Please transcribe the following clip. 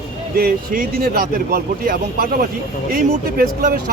যে সেই দিনের রাতের গল্পটি এবং পাশাপাশি এই মুহূর্তে প্রেস ক্লাবের।